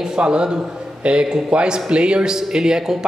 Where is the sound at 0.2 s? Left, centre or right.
Right.